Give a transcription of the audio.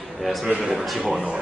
それぞれの地方の。